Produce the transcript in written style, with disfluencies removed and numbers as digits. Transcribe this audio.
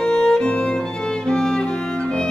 (no speech)